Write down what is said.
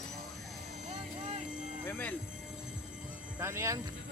Kuya Mel, kano yan?